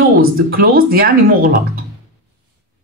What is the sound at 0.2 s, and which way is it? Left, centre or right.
Speech, right.